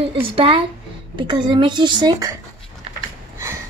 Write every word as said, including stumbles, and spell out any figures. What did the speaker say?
It's bad because it makes you sick.